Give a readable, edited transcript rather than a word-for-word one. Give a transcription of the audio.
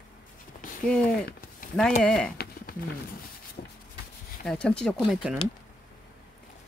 나의 정치적 코멘트는.